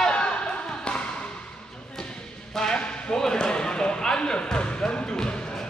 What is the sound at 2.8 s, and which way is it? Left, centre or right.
Basketball bounce, left.